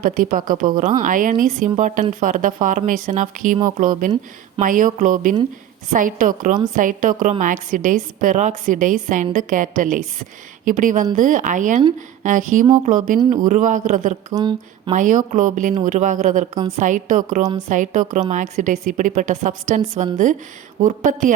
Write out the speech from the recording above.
பற்றி பார்க்க போகிறோம். Iron is important for the formation of haemoglobin, myoglobin, cytochrome, cytochrome oxidase, peroxidase and catalase. இப்படி வந்து iron haemoglobin உருவாகிறதற்கும் myoglobin உருவாகிறதற்கும் cytochrome, cytochrome oxidase இப்படிப்பட்ட substance வந்து உற்பத்தி.